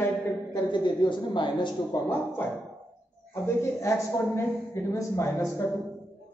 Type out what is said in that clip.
करके दे दिया उसने -2, 5। अब देखिए x coordinate it means minus का 2।